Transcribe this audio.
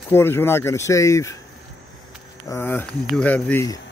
Quarters we're not going to save. You do have the